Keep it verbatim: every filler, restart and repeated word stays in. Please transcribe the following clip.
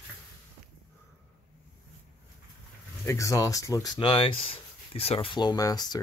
Exhaust looks nice. These are Flowmaster.